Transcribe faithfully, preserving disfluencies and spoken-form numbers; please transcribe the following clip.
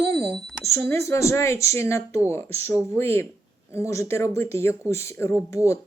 Тому, що незважаючи на те, що ви можете робити якусь роботу,